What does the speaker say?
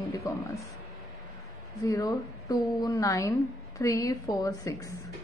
Commas 029346.